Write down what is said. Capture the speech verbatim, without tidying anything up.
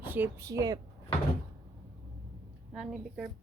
Shape, shape. Honey, be careful.